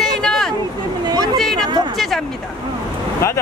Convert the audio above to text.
문재인은 독재자입니다. 맞아.